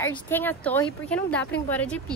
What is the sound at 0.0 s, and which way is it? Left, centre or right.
Speech, centre.